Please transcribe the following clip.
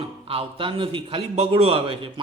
આવતા નથી, ખાલી બગડો આવે છે.